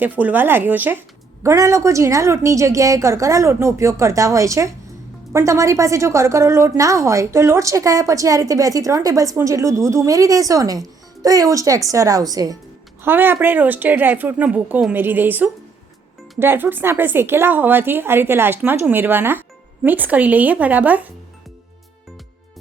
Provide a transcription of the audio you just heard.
ફૂલવા લાગ્યો છે. ઘણા લોકો ઝીણા લોટની જગ્યાએ કરકરા લોટનો ઉપયોગ કરતા હોય છે, પણ તમારી પાસે જો કરકરો લોટ ના હોય તો લોટ શેકાયા પછી આ રીતે 2થી 3 ટેબલ સ્પૂન જેટલું દૂધ ઉમેરી દેશો ને તો એવું જ ટેક્સચર આવશે. હવે આપણે રોસ્ટેડ ડ્રાયફ્રૂટનો ભૂકો ઉમેરી દઈશું. ડ્રાયફ્રૂટ્સને આપણે શેકેલા હોવાથી આ રીતે લાસ્ટમાં જ ઉમેરવાના. મિક્સ કરી લઈએ બરાબર.